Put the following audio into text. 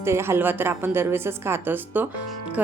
ते हलवा तर आपण दरवेळेसच खात असतो.